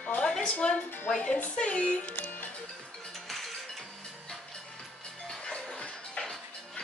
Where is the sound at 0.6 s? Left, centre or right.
Left.